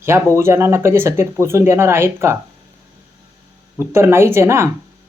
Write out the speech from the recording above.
ह्या बहुजनांना कधी सत्तेत पोचून देणार आहेत का? उत्तर नाहीच आहे ना.